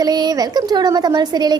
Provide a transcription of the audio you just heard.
Welcome to நம்ம Tamil serial.